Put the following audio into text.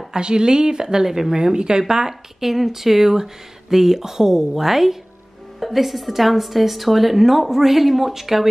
As you leave the living room, you go back into the hallway. This is the downstairs toilet. Not really much going